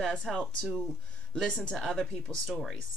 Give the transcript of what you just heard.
Does help to listen to other people's stories.